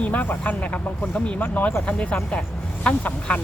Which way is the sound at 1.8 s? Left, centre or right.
Left.